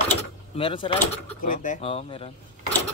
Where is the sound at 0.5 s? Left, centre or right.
Centre.